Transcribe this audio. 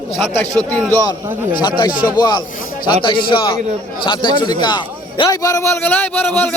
2700 তিনজন, 2700 বল, 2700, 2700 টাকা। এই বড় বল গেল, এই বড় বল।